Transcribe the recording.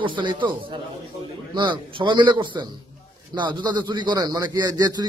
করছেন এই তো? না সবাই মিলে করছেন? না জুতা যে চুরি করেন মানে কি যে চুরি।